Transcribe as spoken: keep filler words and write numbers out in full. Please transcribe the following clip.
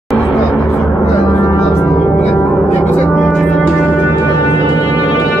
Да, все правильно, все классно, но, блядь, не обязательно учиться, чтобы что-то правильно сделать.